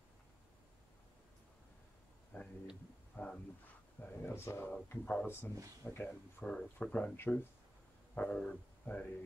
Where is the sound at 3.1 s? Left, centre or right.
Left.